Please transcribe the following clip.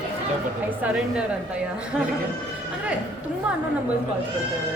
I surrender ಅಂತ. ಯಾ, ಅಂದರೆ ತುಂಬ unknown numbers calls ಬರ್ತಾ ಇದೆ.